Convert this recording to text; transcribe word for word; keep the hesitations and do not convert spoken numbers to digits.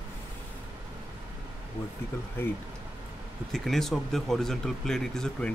Vertical height, the thickness of the horizontal plate, it is a twenty.